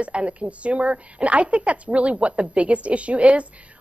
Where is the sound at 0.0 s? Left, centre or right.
Right.